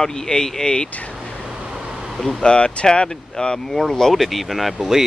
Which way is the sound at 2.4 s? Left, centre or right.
Left.